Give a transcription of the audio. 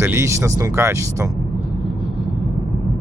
Личностным качествам.